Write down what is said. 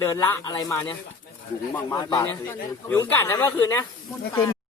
เดินละอะไรมาเนี่ย ยุงมั่งไม้บาด เนี่ยยุงกัดนะเมื่อคืนเนี่ย เมื่อคืน